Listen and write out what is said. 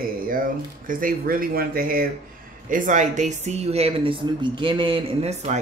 Yo, because they really wanted to have, it's like they see you having this new beginning, and it's like,